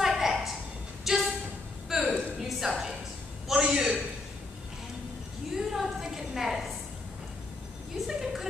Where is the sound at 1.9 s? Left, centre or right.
Centre.